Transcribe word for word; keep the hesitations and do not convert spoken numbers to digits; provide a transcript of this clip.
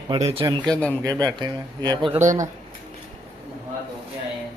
बड़े चमके दमके बैठे हुए, ये पकड़े ना। नहा धो के आए हैं।